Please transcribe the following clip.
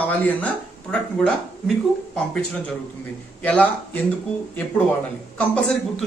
కావాలి అన్న ప్రొడక్ట్ కూడా మీకు పంపించడం జరుగుతుంది. ఎలా, ఎందుకు, ఎప్పుడు వాడాలి కంపల్సరీ గుర్తు.